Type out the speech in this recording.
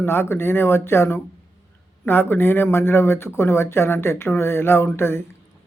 నాకు నేనే వచ్చాను, నాకు నేనే మందిరం వెతుక్కొని వచ్చానంటే ఎలా ఉంటుంది?